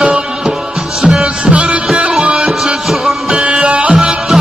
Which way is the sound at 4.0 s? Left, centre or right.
Centre.